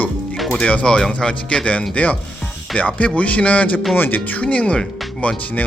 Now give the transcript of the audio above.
입고되어서 영상을 찍게 되었는데요. 네, 앞에 보이시는 제품은 이제 튜닝을 한번 진행을.